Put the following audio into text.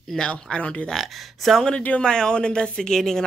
No, I don't do that. So I'm going to do my own investigating, and